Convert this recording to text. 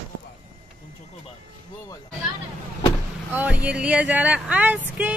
और ये लिया जा रहा है आइसक्रीम।